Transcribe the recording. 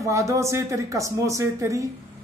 वादों से, तेरी कसमों से, तेरी।